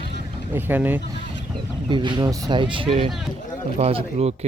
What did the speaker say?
এখানে বিভিন্ন সাইজে বাঁশগুলোকে।